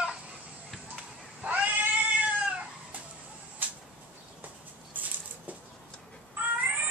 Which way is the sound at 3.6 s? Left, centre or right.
Right.